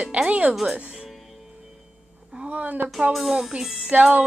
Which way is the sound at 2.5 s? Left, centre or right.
Right.